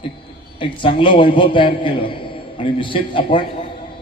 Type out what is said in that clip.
एक चांगलं वैभव तयार केलं आणि निश्चित आपण.